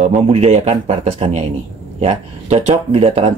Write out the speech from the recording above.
membudidayakan varietas Kania ini ya. Cocok di dataran